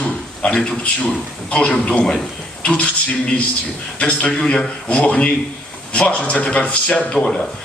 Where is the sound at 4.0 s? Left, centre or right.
Left.